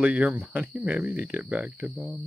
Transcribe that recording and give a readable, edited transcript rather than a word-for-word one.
Your money maybe to get back to Bombay.